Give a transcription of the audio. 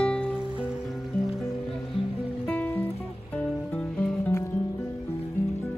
(no speech)